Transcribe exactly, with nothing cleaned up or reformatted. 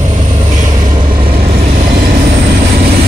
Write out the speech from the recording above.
(no speech)